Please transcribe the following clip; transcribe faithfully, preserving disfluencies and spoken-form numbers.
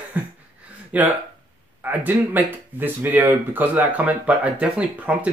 You know, I didn't make this video because of that comment, but I definitely prompted